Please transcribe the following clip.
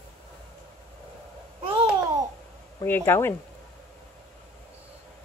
Where you going?